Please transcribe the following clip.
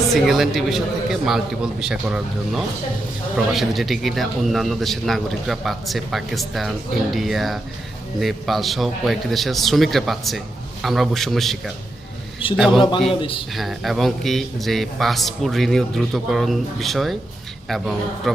Single entry visa থেকে multiple visa করার জন্য প্রবাসীদের, যেটি কিনা অন্যান্য দেশের নাগরিকরা পাচ্ছে, পাকিস্তান, ইন্ডিয়া, নেপাল সহ কয়েকটি দেশের শ্রমিকরা পাচ্ছে, আমরা বৈষম্যের শিকার। শুধু আমরা বাংলাদেশ। হ্যাঁ, এবং কি যে পাসপোর্ট রিনিউ দ্রুতকরণ বিষয় এবং।